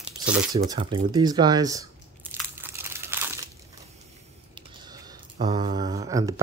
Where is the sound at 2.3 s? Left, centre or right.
Centre.